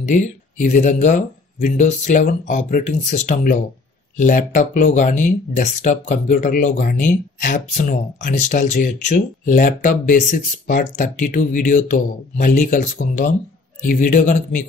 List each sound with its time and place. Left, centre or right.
0.0 s speech: left